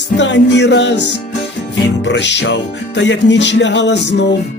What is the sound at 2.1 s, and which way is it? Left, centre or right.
Music, left.